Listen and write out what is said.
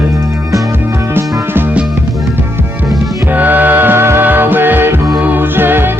Białe róże.